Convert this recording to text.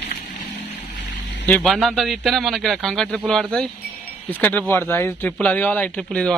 ఈ బండి అంతా తీస్తేనే మనకి ఇక్కడ కంకర ట్రిప్పులు పడతాయి, ఇసుక ట్రిప్ పడతాయి. 5 ట్రిప్పులు అది కావాలి, 5 ట్రిప్పులు ఇది.